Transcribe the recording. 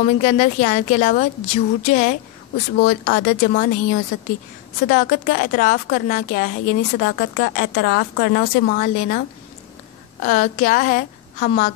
मोमिन के अंदर ख़यानत के अलावा झूठ जो है उस वो आदत जमा नहीं हो सकती। सदाकत का एतराफ़ करना क्या है, यानी सदाकत का एतराफ़ करना, उसे मान लेना क्या है? हम।